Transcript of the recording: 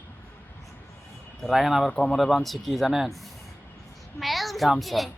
Ryan আবার কোমরে বাঁধছে কি জানেন? গামছা।